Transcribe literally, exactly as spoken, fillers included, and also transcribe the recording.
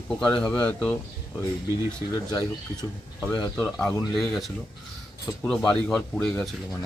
প্রকারে হবে হয়তো ওই বিড়ি সিগারেট যাই হোক কিছু হবে হয়তো আগুন লেগে গেছিলো, তো পুরো বাড়ি ঘর পুড়ে গেছিলো মানে।